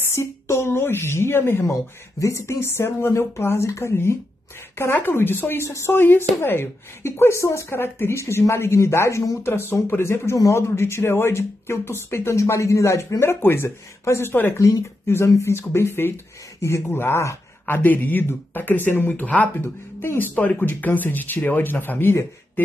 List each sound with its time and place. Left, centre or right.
0.0 s a woman's voice: left
1.7 s a woman's voice: left
5.6 s a woman's voice: left
13.2 s a woman's voice: left
14.6 s speech: left
15.5 s a woman's voice: left
17.6 s speech: left